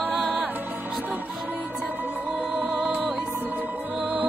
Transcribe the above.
Чтоб жить одной судьбой.